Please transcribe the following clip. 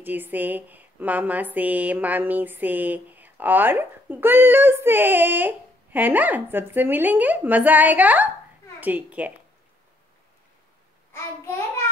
जी से, मामा से, मामी से और गुल्लू से, है ना? सबसे मिलेंगे, मजा आएगा। ठीक है। अगर।